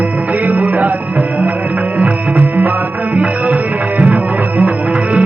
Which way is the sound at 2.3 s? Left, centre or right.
Right.